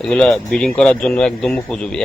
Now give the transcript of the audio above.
এগুলা ব্রিডিং করার জন্য একদম উপযোগী।